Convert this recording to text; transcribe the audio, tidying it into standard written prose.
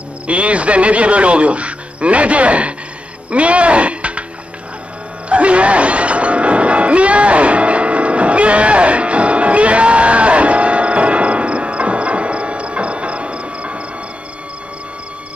İyi izle, ne diye böyle oluyor? Ne diye? Niye? Niye? Niye? Niye? Niye?